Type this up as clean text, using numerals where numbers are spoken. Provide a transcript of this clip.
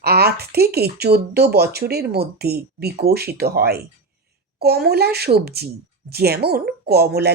8 থেকে 14 বছরের মধ্যে বিকশিত হয়। কমলা সবজি যেমন কমলা।